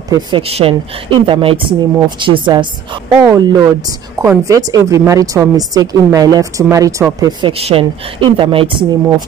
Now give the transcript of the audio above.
Perfection in the mighty name of Jesus. Oh Lord, convert every marital mistake in my life to marital perfection in the mighty name of